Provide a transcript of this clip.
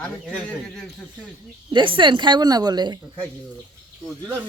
দেখছেন, খাইবো না বলে।